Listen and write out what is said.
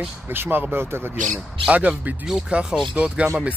נשמע הרבה יותר הגיוני. אגב, בדיוק ככה עובדות גם.